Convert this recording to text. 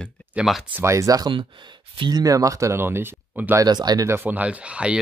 Der macht zwei Sachen, viel mehr macht er da noch nicht. Und leider ist eine davon halt Heil.